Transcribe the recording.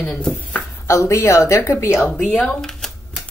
And a Leo. There could be a Leo.